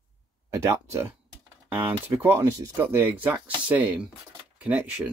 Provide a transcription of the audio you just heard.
adapter, and to be quite honest, it's got the exact same connection.